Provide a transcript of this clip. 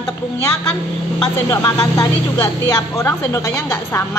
Tepungnya kan 4 sendok makan tadi juga tiap orang sendokannya nggak sama.